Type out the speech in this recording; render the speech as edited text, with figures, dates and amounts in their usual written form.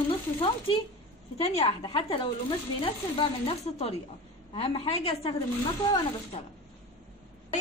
نص سنتي في تانية واحدة، حتى لو القماش بينسل بعمل نفس الطريقة. اهم حاجة استخدم المكوى وأنا بشتغل.